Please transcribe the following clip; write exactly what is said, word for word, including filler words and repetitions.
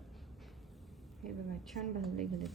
हे बघा, छान भाजले गेले.